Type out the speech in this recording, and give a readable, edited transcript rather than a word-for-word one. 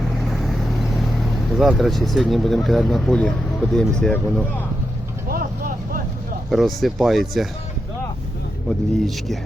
Завтра чи сьогодні будемо кидати на полі, подивимося, як воно розсипається від лієчки.